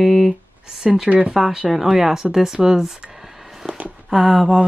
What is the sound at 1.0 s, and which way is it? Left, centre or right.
Speech, right.